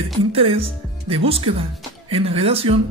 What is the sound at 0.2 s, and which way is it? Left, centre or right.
Speech, centre.